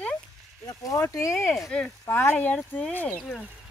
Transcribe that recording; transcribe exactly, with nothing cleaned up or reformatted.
இதை போட்டு பாலை எடுத்து.